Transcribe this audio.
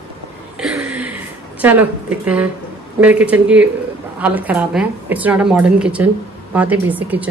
चलो देखते हैं। मेरे किचन की हालत ख़राब है, it's not a modern kitchen, बहुत ही बेसिक किचन।